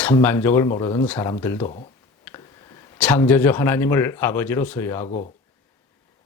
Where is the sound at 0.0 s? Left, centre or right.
Centre.